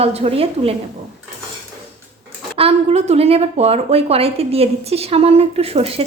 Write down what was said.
ঝরিয়ে তুলে নেব। আমগুলো তুলে নেবার পর ওই কড়াইতে দিয়ে দিচ্ছি সামান্য একটু সর্ষের।